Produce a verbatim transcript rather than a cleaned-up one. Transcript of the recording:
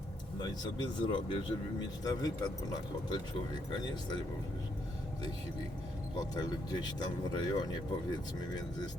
No i sobie zrobię, żeby mieć na wypad, bo na hotel człowieka nie stać, bo przecież w tej chwili hotel gdzieś tam w rejonie, powiedzmy, między.